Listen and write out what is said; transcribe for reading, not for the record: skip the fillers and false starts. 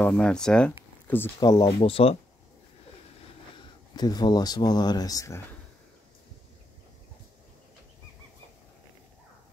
Narsa qiziqqanlar bo'lsa telefonlashib olaverasizlar.